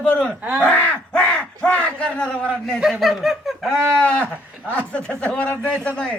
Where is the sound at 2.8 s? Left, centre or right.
Centre.